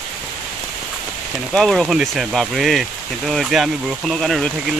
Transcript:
কেনেকুৱা বৰষুণ দিছে বাপৰে! কিন্তু এতিয়া আমি বৰষুণৰ কাৰণে ৰৈ থাকিলে।